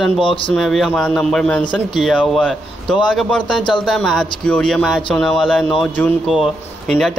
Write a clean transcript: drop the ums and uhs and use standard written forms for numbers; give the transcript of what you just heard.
Box में भी हमारा नंबर मेंशन किया हुआ है। तो आगे बढ़ते हैं, चलते हैं मैच की ओर। ये मैच होने वाला है 9 जून को इंडिया।